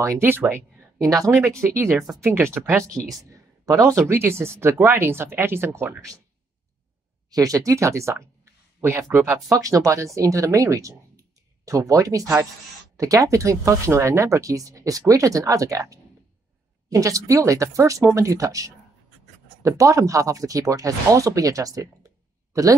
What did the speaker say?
In this way, it not only makes it easier for fingers to press keys, but also reduces the grindings of edges and corners. Here's a detailed design. We have grouped up functional buttons into the main region. To avoid mistypes, the gap between functional and number keys is greater than other gaps. You can just feel it the first moment you touch. The bottom half of the keyboard has also been adjusted. The length